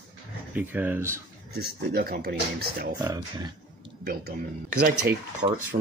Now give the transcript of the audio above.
Because? Just the company named Stealth. Oh, okay. Built them, and because I take parts from